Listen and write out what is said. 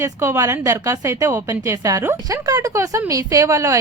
చేసుకోవాలని దరఖాస్తు అయితే ఓపెన్ చేశారు. రేషన్ కార్డు కోసం మీ సేవలో.